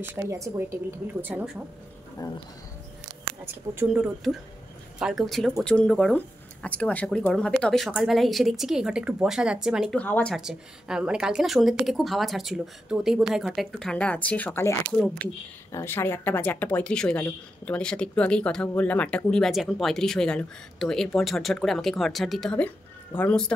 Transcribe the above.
পরিষ্কারই আছে, বইয়ের table table গোছানো সব। আজকে প্রচণ্ড রোদ্দুর, কালকেও ছিল প্রচণ্ড গরম, আজকেও আশা করি গরম হবে। তবে সকালবেলায় এসে দেখছি কি এই ঘরটা একটু বসা যাচ্ছে, মানে একটু হাওয়া ছাড়ছে। মানে কালকে না সন্ধ্যের থেকে খুব হাওয়া ছাড়ছিল, তো ওতেই বোধহয় ঘরটা একটু ঠান্ডা আছে। সকালে এখন অবধি 8:30 বাজে, 8:35 হয়ে গেল। তোমাদের সাথে একটু আগেই কথা বললাম, 8:20 বাজে, এখন 35 হয়ে গেল। তো এরপর ঝটঝট করে আমাকে ঘর ঝাড় দিতে হবে, ঘর মুছতে।